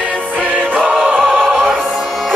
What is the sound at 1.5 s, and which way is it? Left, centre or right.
Music, centre.